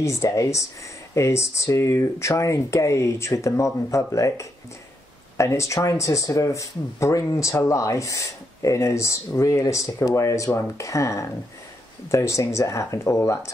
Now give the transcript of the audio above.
These days is to try and engage with the modern public, and it's trying to sort of bring to life in as realistic a way as one can those things that happened all that